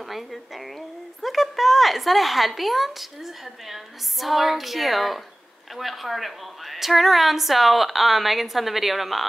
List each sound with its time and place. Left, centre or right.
0.0 s a woman's voice: centre